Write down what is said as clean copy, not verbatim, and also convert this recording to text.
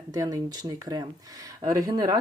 Денний нічний крем. Регенерація.